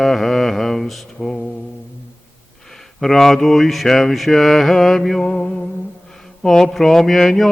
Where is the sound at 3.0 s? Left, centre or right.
Centre.